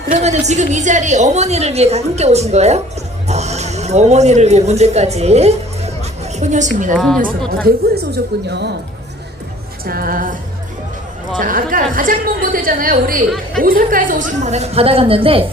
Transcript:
그러면은 지금 이 자리 어머니를 위해 다 함께 오신 거예요? 아, 어머니를 위해 문제까지. 효녀십니다, 효녀. 아, 대구에서 오셨군요. 자, 아까 가장 먼 곳이잖아요. 우리 오사카에서 오신 받아갔는데.